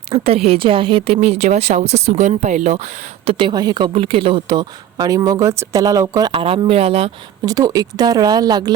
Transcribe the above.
तर हे जे आहे ते मी जेव्हा शाहूचं सुगन पाहिलं तर तेव्हा हे कबूल केलं होतं आणि मगच त्याला लवकर आराम मिळाला. म्हणजे तो एकदा रडायला लागला.